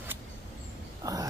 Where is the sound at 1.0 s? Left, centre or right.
Centre.